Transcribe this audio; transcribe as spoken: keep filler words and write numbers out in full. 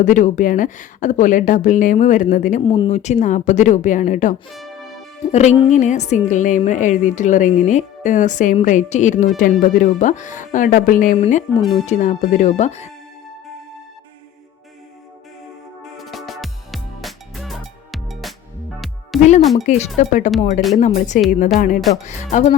രൂപയാണ്. അതുപോലെ double name വരുന്നതിന് മുന്നൂറ്റി നാൽപ്പത് രൂപയാണ് കേട്ടോ. റിങ്ങിന് സിംഗിൾ നെയിം എഴുതിയിട്ടുള്ള റിങ്ങിന് സെയിം റേറ്റ് ഇരുന്നൂറ്റൻപത് രൂപ, ഡബിൾ നെയിമിന് മുന്നൂറ്റി നാൽപ്പത് രൂപ. ഇതിൽ നമുക്ക് ഇഷ്ടപ്പെട്ട മോഡലിൽ നമ്മൾ ചെയ്യുന്നതാണ് കേട്ടോ. അപ്പോൾ.